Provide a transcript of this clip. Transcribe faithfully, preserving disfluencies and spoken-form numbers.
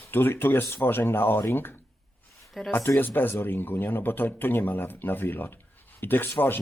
Tu, tu jest sworzeń na o-ring, Teraz a tu jest bez o-ringu, nie? No bo to tu nie ma na, na wylot. I tych sworzni.